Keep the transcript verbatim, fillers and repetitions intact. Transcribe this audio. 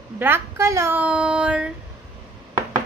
Black color.